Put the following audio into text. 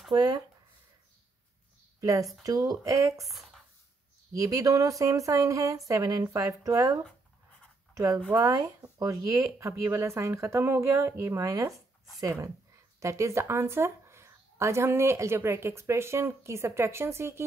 Square plus 2x, ये भी दोनों सेम साइन है, 7 and 5 12, 12y, और ये अब ये वाला साइन ख़त्म हो गया, ये -7। That is the answer. आज हमने अलजेब्रिक एक्सप्रेशन की सब्ट्रैक्शन सीखी।